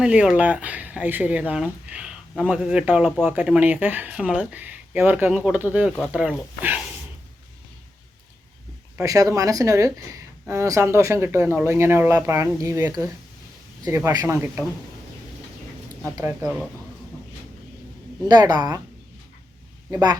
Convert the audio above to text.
ഉള്ള ഐശ്വര്യം ഇതാണ്. നമുക്ക് കിട്ടാനുള്ള പോക്കറ്റ് മണിയൊക്കെ നമ്മൾ എവർക്കങ്ങ് കൊടുത്ത് തീർക്കും, അത്രേ ഉള്ളൂ. പക്ഷെ അത് മനസ്സിനൊരു സന്തോഷം കിട്ടുമെന്നുള്ളൂ. ഇങ്ങനെയുള്ള പ്രാണജീവികൾക്ക് ഇച്ചിരി ഭക്ഷണം കിട്ടും, അത്രയൊക്കെ ഉള്ളൂ. എന്താടാ, ഇനി ബാ.